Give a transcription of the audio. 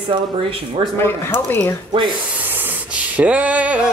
Celebration. Where's my... Help me. Wait. Cheers.